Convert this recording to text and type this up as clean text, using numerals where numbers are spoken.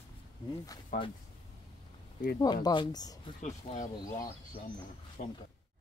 Hmm? Bugs. Weird What bugs. Bugs? There's a slab of rock somewhere, sometime.